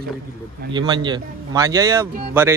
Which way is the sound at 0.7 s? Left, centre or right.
Centre.